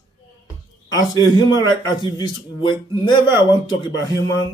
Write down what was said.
As a human rights activist, whenever I want to talk about human